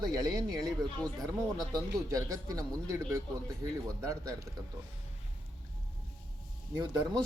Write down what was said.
ಎಳೆಯನ್ನು ಎಳಿಬೇಕು, ಧರ್ಮವನ್ನು ತಂದು ಜಗತ್ತಿನ ಮುಂದಿಡಬೇಕು ಅಂತ ಹೇಳಿ ಒದ್ದಾಡ್ತಾ ಇರ್ತಕ್ಕಂಥವ್ರು. ನೀವು ಧರ್ಮ.